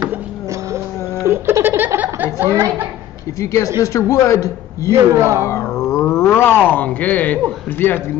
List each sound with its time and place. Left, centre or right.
1.2 s a sound: right
3.3 s speech: left
5.1 s speech: right
5.5 s speech: left; by 7.3 s centre